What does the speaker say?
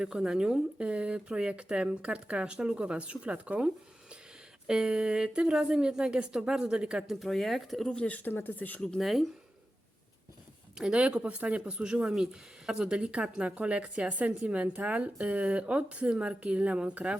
Wykonaniu projektem kartka sztalugowa z szufladką. Tym razem jednak jest to bardzo delikatny projekt, również w tematyce ślubnej. Do jego powstania posłużyła mi bardzo delikatna kolekcja Sentimental od marki Lemon Craft.